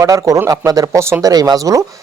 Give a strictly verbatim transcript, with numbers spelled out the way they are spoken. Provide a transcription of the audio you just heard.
Order করুন আপনাদের পছন্দের এই মাছগুলো।